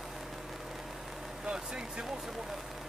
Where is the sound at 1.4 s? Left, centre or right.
Right.